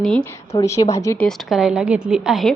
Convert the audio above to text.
आणि थोडीशी भाजी टेस्ट करायला घेतली आहे.